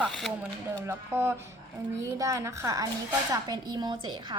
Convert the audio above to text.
ฝักบัวเหมือนเดิม แล้วก็อันนี้ได้นะคะ อันนี้ก็จะเป็นอีโมจิค่ะ